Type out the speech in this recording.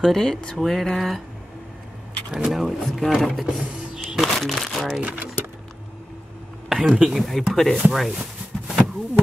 Put it where I know it's got it should be right. I mean, I put it right. Who